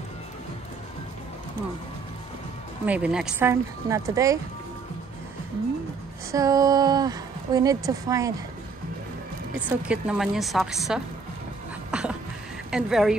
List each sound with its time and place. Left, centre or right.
2.8 s speech: centre
6.3 s a woman's voice: centre
9.7 s speech: centre
11.9 s a sound: centre
12.7 s speech: centre